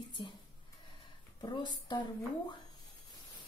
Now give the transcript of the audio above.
Просто рву.